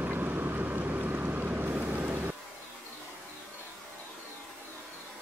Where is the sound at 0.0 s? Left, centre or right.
Right.